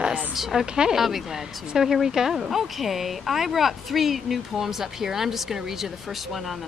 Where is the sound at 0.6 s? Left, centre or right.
Centre.